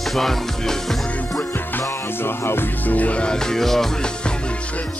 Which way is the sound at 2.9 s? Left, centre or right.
Left.